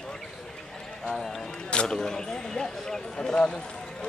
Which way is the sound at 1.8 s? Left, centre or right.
Centre.